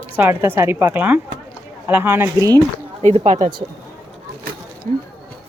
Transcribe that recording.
So அடுத்த சாரீ பார்க்கலாம். அழகான க்ரீன். இது பார்த்தாச்சு.